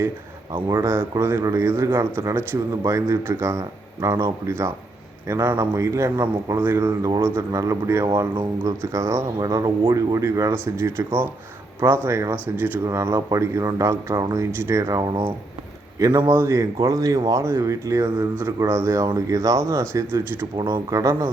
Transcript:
அவங்களோட குழந்தைகளோட எதிர்காலத்தை நினச்சி வந்து பயந்துக்கிட்டு இருக்காங்க. நானும் அப்படி தான். ஏன்னா நம்ம இல்லைன்னா நம்ம குழந்தைகள் இந்த உலகத்தில் நல்லபடியாக வாழணுங்கிறதுக்காக தான் நம்ம எல்லோரும் ஓடி ஓடி வேலை செஞ்சிகிட்ருக்கோம், பிரார்த்தனைகள்லாம் செஞ்சிகிட்ருக்கோம். நல்லா படிக்கணும், டாக்டர் ஆகணும், இன்ஜினியர் ஆகணும். என்ன மாதிரி என் குழந்தைங்க வாடகை வீட்டிலேயே வந்து இருந்துடக்கூடாது, அவனுக்கு ஏதாவது நான் சேர்த்து வச்சுட்டு போகணும், கடனை.